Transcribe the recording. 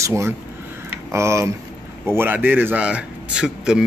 One. But what I did is I took the